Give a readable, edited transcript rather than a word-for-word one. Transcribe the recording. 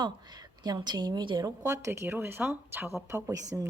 그냥 제 임의대로 꼬아뜨기로 해서 작업하고 있습니다.